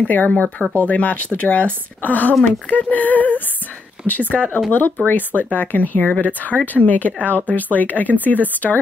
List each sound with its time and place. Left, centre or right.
0.0 s speech: left